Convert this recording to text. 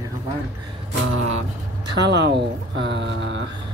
นะครับว่า ถ้าเรา